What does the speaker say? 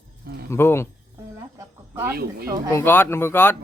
Phung. Lah gâp kŏt. Phung kŏt, phung kŏt.